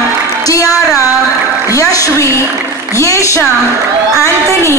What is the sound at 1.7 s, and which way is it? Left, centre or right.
A woman's voice, left.